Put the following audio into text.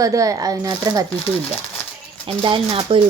അത് അതിനത്രയും കത്തിയിട്ടുമില്ല. എന്തായാലും 40.